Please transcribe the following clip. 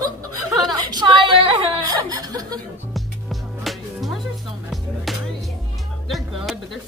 On fire! S'mores are so messy. They're good, but they're